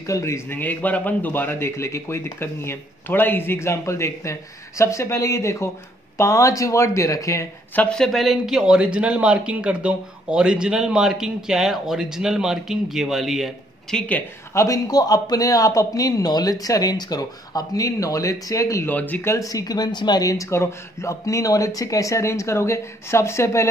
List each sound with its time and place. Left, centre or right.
0.0 s speech: left
0.6 s speech: left
7.9 s speech: centre
13.9 s a woman's voice: centre
14.5 s a man's voice: left
18.9 s speech: left
19.2 s speech: left
20.2 s speech: left